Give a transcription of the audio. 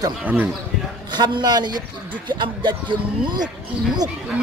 Amiin. Xam naa ne it du ci am gàcce mukk mukk.